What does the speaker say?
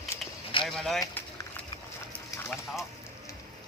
มาเลย มาเลย กวนเขา